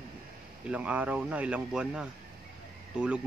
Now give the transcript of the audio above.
Ilang araw na, ilang buwan na. Tulog.